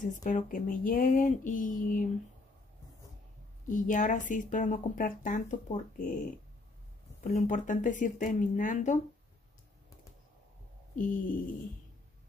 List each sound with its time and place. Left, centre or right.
0.0 s speech: left
3.6 s speech: left
7.2 s speech: left
11.0 s speech: left